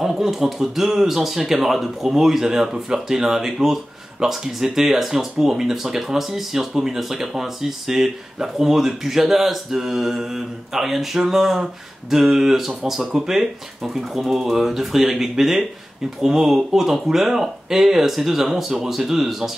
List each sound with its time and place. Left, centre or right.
0.0 s speech: centre